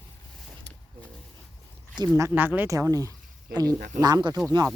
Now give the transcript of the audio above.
จิ้มหนักๆ เลยแถวนี้ ไอ้หนามกระทูบยอบ